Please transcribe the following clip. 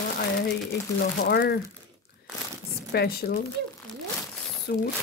आया है एक लाहौर स्पेशल सूट।